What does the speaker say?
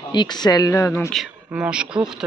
XL, donc manche courte.